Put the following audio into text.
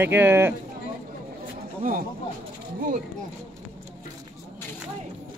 Ke.